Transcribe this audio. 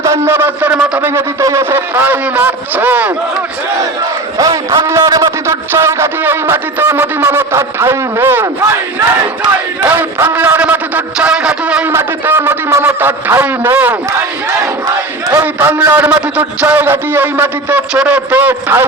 দাঙ্গাবাজদের মাথা ভেঙে দিতে এসএফআই লড়ছে। এই বাংলার মাটি দুর্জয় ঘাটি, এই মাটিতে মোদি মমতার ঠাঁই নেই। এই বাংলার মাটি দুর্জয় ঘাটি, এই মাটিতে মোদি মমতার ঠাঁই নেই। এই বাংলার মাটি দুর্জয় ঘাটি, এই মাটিতে চোরেদের ঠাঁই।